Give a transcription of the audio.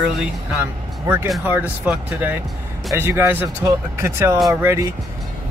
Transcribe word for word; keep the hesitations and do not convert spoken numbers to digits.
Early, and I'm working hard as fuck today. As you guys have to- could tell already.